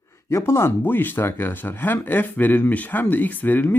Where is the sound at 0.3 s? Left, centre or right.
Left.